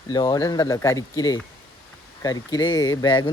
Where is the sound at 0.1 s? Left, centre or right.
Centre.